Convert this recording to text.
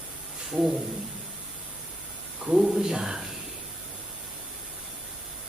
Fumi, cu laghi.